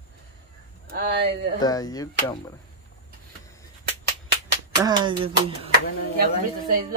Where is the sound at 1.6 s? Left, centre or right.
Centre.